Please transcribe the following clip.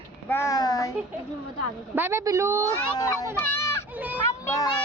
Bye. Bye bye पिलू. Bye.